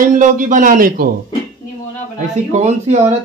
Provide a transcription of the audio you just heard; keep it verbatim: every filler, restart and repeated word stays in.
Time लोगी बनाने को? ऐसी निमोना बना रही हूँ। कौन सी औरत।